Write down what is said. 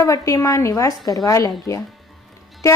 વટીમાં નિવાસ કરવા લાગ્યા.